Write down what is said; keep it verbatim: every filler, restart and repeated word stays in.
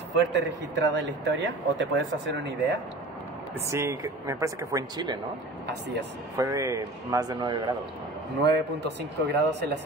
Fuerte registrada en la historia? ¿O te puedes hacer una idea? Sí, me parece que fue en Chile, ¿no? Así es. Fue de más de nueve grados, ¿no? nueve punto cinco grados en la